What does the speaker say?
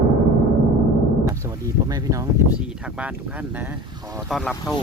ครับสวัสดีพ่อแม่พี่น้อง FC ทางบ้านทุกท่านนะ ขอต้อนรับเข้า